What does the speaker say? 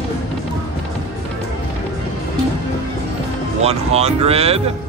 100.